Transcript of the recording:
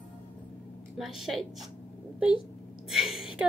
Machete. Bye.